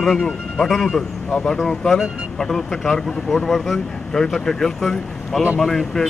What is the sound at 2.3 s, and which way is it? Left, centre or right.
Speech, centre.